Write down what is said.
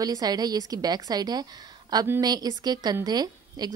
वाली साइड है, ये इसकी बैक साइड है। अब मैं इसके कंधे एक